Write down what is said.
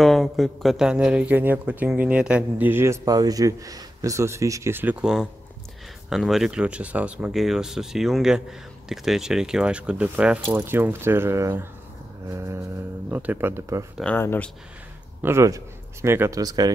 Kaip kad ten nereikia nieko atjunginėti, ten dėžės, pavyzdžiui, visos vyškės liko ant variklio, čia sau smagiai jos susijungė, tik tai čia reikėjo, aišku, DPF atjungti ir, nu, taip pat DPF, nors, nu, žodžiu, esmė, kad viską.